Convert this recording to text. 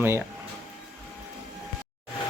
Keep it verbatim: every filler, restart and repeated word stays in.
Mamaya.